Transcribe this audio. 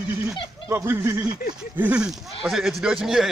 Na ɔfo ɔsɛ eti deɛ ɔtumi yɛ.